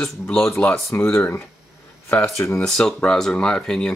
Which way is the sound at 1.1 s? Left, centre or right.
Left.